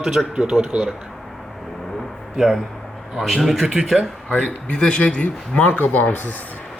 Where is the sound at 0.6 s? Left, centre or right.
Right.